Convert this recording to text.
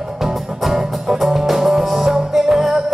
There's something out.